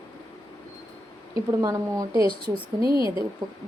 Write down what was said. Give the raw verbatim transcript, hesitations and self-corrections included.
ఇప్పుడు మనము టేస్ట్ చూసుకుని ఇది ఉప్పు.